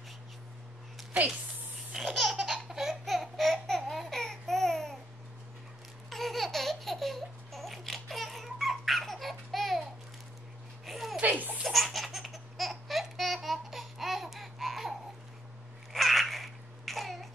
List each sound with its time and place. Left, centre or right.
2.0 s laughter: centre
6.0 s a sound: centre
10.9 s a sound: centre
11.3 s baby laughter: right
11.6 s laughter: centre
15.9 s baby cry: centre